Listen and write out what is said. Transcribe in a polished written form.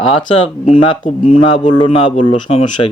আচ্ছা, না না বললো, না বললো, সমস্যা।